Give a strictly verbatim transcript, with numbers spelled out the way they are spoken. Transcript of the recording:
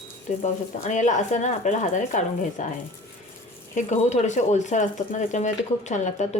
तुम्ही पाहू शकता. आणि याला असं ना आपल्याला हाताने काढून घ्यायचं आहे. हे गहू थोडेसे ओलसर असतात ना, त्याच्यामुळे ते खूप छान लागतात.